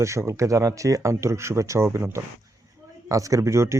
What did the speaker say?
সকলকে জানাচ্ছি আন্তরিক শুভেচ্ছা ও অভিনন্দন। আজকের ভিডিওটি।